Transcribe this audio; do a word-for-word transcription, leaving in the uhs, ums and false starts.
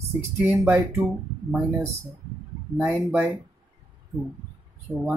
Sixteen by two minus nine by two. So one.